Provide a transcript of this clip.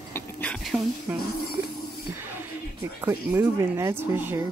I don't know. It quit moving, that's for sure.